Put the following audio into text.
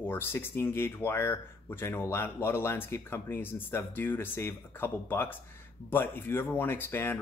or 16 gauge wire, which I know a lot of landscape companies and stuff do to save a couple bucks. But if you ever want to expand